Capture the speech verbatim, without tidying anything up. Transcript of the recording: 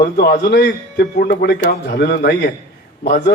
परंतु अजूनही ते पूर्णपणे काम झालेलं नाही आहे. माझं.